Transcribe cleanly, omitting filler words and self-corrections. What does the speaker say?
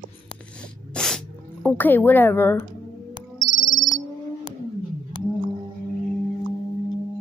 Okay, whatever.